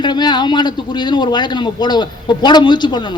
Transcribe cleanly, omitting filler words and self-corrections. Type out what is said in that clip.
அவமானத்துக்குரியதுன்னு ஒரு வழக்கு நம்ம போட முயற்சி பண்ணணும்.